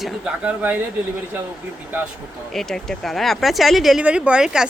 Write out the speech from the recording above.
কিন্তু ঢাকার বাইরে ডেলিভারি চার্জ অগ্রিম বিকাশ করতে হবে। এটা একটা কালার, আপনারা চাইলে ডেলিভারি বয়ের কাছ।